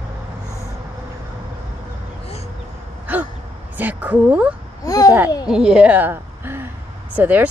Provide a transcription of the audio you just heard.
Is that cool? Look at that. Yeah. So there's